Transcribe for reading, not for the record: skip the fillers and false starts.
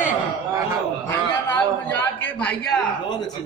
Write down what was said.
بھائیاں نال وجا کے بھائیا۔